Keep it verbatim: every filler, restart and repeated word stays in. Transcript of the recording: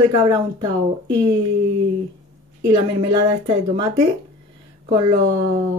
De cabra untado y, y la mermelada esta de tomate con los